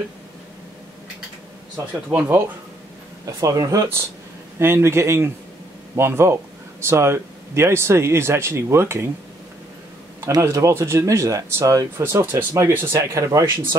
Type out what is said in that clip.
So it's got to 1 volt at 500 hertz, and we're getting 1 volt. So the AC is actually working, and those are the voltages it measures at. So for self-test, maybe it's just out of calibration.